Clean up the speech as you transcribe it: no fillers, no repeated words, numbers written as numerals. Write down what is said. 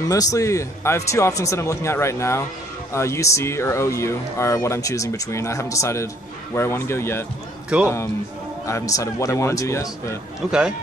Mostly, I have two options that I'm looking at right now. UC or OU are what I'm choosing between. I haven't decided where I want to go yet. Cool. I haven't decided what I want to do yet, but Okay.